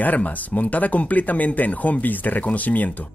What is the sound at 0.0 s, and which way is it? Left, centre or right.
Speech, left.